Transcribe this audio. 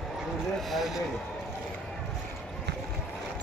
Burada Ermeni.